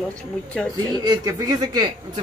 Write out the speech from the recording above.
Los muchachos. Sí, es que fíjese que.